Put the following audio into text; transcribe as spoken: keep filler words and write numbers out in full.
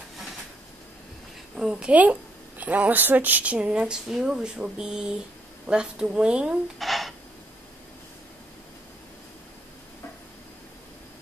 Okay, now we'll switch to the next view, which will be left wing.